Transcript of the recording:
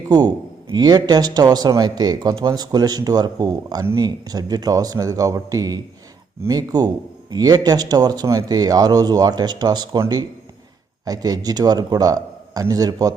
మీకు ఏ టెస్ట్ అవసరమైతే, కొంతమంది స్కూల్ అసిస్టెంట్ వరకు అన్ని సబ్జెక్టులు అవసరం లేదు కాబట్టి మీకు ఏ టెస్ట్ అవసరమైతే ఆ రోజు ఆ టెస్ట్ రాసుకోండి. అయితే ఎస్జిటి వరకు కూడా అన్ని సరిపోతాయి.